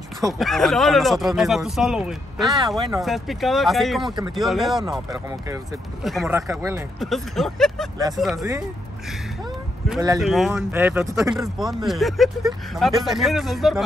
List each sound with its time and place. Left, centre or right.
0.2 s speech: centre
9.8 s speech: centre